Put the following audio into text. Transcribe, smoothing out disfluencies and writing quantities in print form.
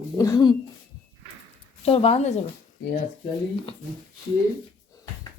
চলো বারান্দা চলো। পেঁয়াজকালি, উচ্ছে।